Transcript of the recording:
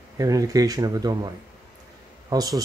Have an indication of a Domelite. Also